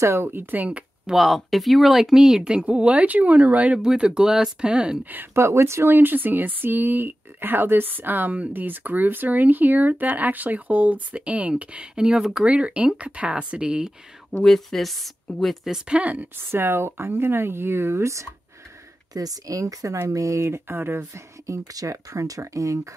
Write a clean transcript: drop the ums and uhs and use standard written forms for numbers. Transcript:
So you'd think, well, if you were like me, you'd think, well, why'd you want to write it with a glass pen? But what's really interesting is see how this these grooves are in here? That actually holds the ink, and you have a greater ink capacity with this pen. So I'm going to use this ink that I made out of inkjet printer ink.